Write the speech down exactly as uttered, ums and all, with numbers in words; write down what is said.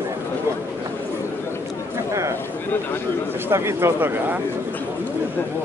Šta vi to od toga, a?